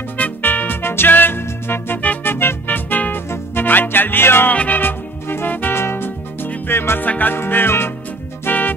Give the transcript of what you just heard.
Che Achalio Ibe masakadubeu.